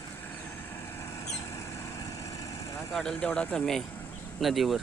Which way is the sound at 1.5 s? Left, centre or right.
Left.